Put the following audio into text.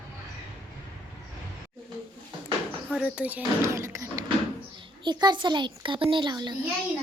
ऋतुजाने केलं कट. इकडचं लाईट का पण नाही लावलं?